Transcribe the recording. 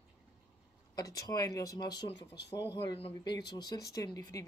Og det tror jeg egentlig også er meget sundt for vores forhold, når vi begge to er selvstændige, fordi